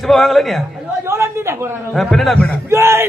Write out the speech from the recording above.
வாங்கல நீ? ஐயோ, எவ்வளவு நீட்டா போறாங்க. பின்னடா பின்ன.